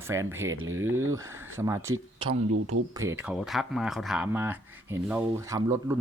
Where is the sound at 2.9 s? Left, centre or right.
Centre.